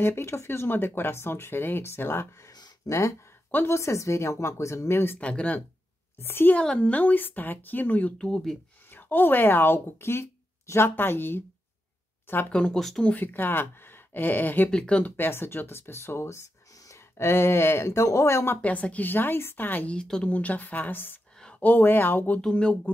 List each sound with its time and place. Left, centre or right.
0.0 s speech: left
2.9 s speech: left
5.2 s speech: centre
6.2 s speech: left
6.5 s speech: centre
8.2 s speech: centre
8.9 s speech: left
12.7 s speech: centre
13.0 s speech: left
14.7 s speech: centre
15.1 s speech: left
18.6 s speech: centre
19.9 s speech: centre
22.4 s speech: centre